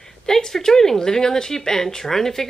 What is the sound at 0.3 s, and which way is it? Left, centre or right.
Speech, centre.